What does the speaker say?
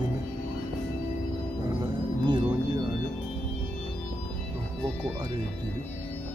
Nyine imyirongi yayo ni ukuvuga ko ari ebyiri.